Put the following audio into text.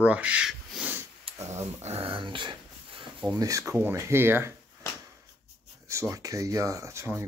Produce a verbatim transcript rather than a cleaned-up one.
Brush, um, and on this corner here, it's like a, uh, a tiny